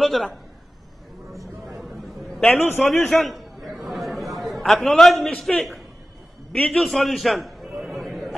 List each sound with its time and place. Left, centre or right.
0.0 s a man's voice: centre
2.3 s a man's voice: centre
2.8 s chatter: centre
6.5 s a man's voice: centre
6.8 s a sound: centre